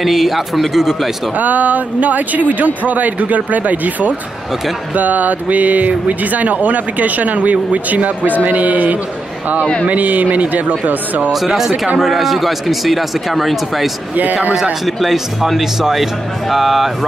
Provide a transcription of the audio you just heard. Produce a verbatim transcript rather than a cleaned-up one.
Any app from the Google Play Store? Uh, no, actually we don't provide Google Play by default. Okay. But we, we design our own application and we, we team up with many, uh, many, many developers. So, So that's the camera, camera, as you guys can see, that's the camera interface. Yeah. The camera is actually placed on this side, uh,